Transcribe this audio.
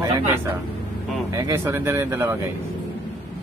Ayan guys, oh. Ayan guys, surrender yung dalawa guys.